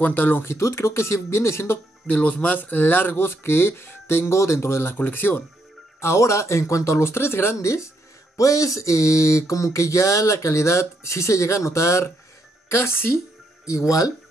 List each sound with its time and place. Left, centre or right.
0.0 s speech: left
2.0 s speech: left
5.9 s speech: left
8.4 s a sound: left
12.6 s speech: left
13.7 s a sound: left